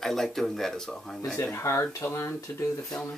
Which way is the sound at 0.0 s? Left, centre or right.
Centre.